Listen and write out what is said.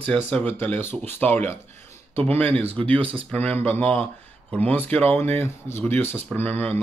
Procese v telesu ustavljati. To pomeni, zgodijo se spremembe na hormonski ravni, zgodijo se spremembe.